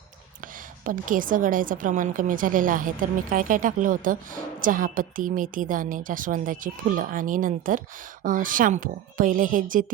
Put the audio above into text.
पण केस गळायचं प्रमाण कमी झालेलं आहे. तर मी काय काय टाकलं होतं? चहापत्ती, मेथीदाणे, जास्वंदाची फुलं आणि नंतर शॅम्पू. पहिले हे जे.